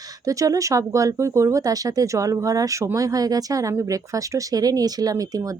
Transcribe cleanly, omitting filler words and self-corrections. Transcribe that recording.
তো চলো সব গল্পই করব, তার সাথে জল ভরার সময় হয়ে গেছে আর আমি ব্রেকফাস্টও সেরে নিয়েছিলাম ইতিমধ্যে।